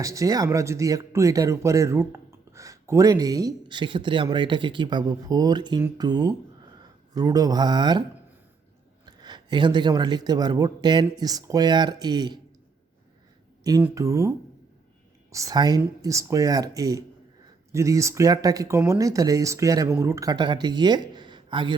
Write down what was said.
আসছে। আমরা যদি একটু এটার উপরে রুট করে নেই, সেক্ষেত্রে আমরা এটাকে কি পাবো? Four into root over, এখান থেকে আমরা লিখতে পারবো tan square A into sine square A। যদি স্কোয়ারটাকে কমন নেই, তাহলে স্কোয়ার এবং রুট কাটাকাটি গিয়ে আগের।